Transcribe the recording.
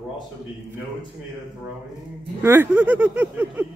There will also be no tomato throwing. Vicky.